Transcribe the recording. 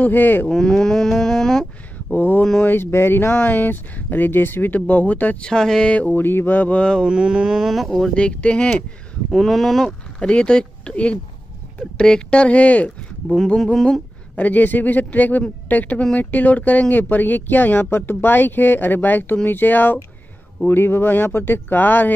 है। ओ no no no no no, oh no it's very nice. अरे JCB तो बहुत अच्छा है। ओड़ी बाबा, ओ no no no no no. और देखते हैं, ओ no no no, अरे ये तो एक ट्रैक्टर है। बुम बुम बुम बुम। अरे जेसीबी से ट्रैक्टर पे मिट्टी लोड करेंगे। पर ये क्या, यहाँ पर तो बाइक है। अरे बाइक तुम नीचे आओ। उड़ी बाबा, यहाँ पर तो एक कार है।